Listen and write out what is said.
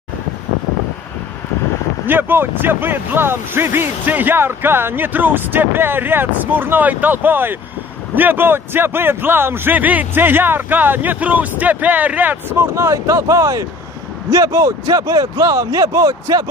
Не будьте быдлом, живите ярко, не трусьте перед смурной толпой. Не будьте быдлом, живите ярко, не трусьте перед смурной толпой. Не будьте быдлом, не будьте.